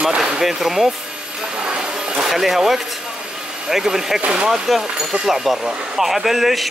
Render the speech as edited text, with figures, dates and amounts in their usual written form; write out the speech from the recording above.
مادة البينت ريموف ونخليها وقت، عقب نحك المادة وتطلع برا. راح أبلش.